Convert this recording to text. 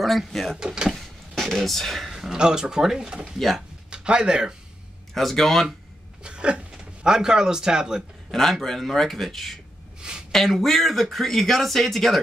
Recording? Yeah. It is. Oh, it's recording? Yeah. Hi there. How's it going? I'm Carlos Tablin. And I'm Brandon Lorekovich. And we're the you gotta say it together.